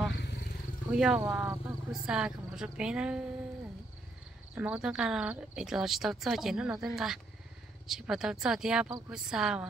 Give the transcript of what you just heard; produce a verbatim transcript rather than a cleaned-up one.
Bây giờ à, bao khu xa còn một chút bé nữa. Mà tôi cái nó là tao cho钱nó nó từng cái, chỉ bảo tao cho thì bao khu xa.